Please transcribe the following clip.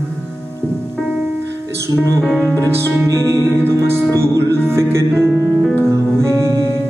Es su nombre el sonido más dulce que nunca oí.